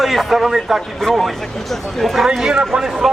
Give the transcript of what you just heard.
Сторони, так і другої. Україна понесла.